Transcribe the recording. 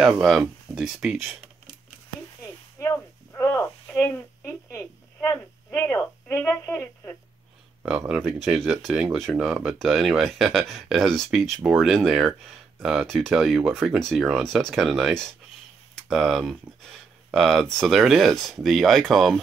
Have the speech. Well, I don't know if you can change that to English or not, but anyway, it has a speech board in there to tell you what frequency you're on, so that's kind of nice. So there it is, the ICOM.